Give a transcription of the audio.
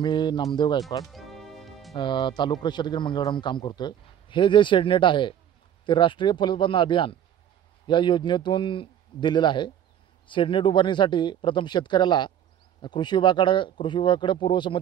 मी नामदेव गायकवाड, तालुका कृषी अधिकारी मंगळवेढा काम करतो आहे. हे जे शेडनेट आहे ते राष्ट्रीय फलोत्पादन अभियान या योजनेतून दिलेलं आहे. शेडनेट उभारणीसाठी प्रथम शेतकऱ्याला कृषी विभागाकडे पूर्वसंमती.